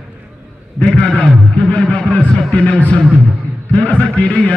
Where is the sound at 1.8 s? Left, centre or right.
Left.